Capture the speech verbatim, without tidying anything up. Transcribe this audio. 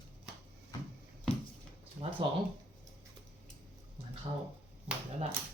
สวัสดสอง งานเข้าหมดแล้วล่ะ